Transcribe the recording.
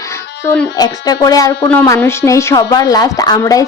So extra করে আর কোনো মানুষ নেই, সবার লাস্ট আমরাই।